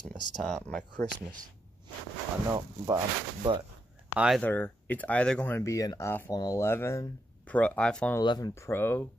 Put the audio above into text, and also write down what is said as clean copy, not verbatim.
Christmas time, my Christmas. I know, but it's either going to be an iPhone 11 Pro, iPhone 11 Pro.